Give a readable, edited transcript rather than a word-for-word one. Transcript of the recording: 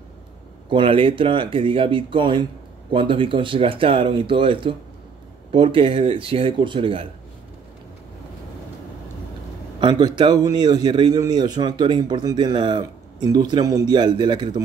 Con la letra que diga Bitcoin, cuántos Bitcoins se gastaron y todo esto, porque si es de curso legal. Aunque Estados Unidos y el Reino Unido son actores importantes en la industria mundial de la criptomoneda,